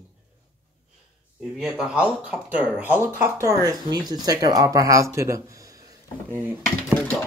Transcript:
If you have the helicopter, helicopter means the second upper house to the. And there's the